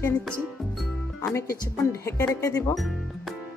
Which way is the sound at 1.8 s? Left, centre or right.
Left.